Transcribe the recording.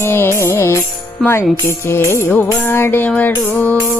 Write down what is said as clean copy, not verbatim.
మంచి చేయువాడెవడు?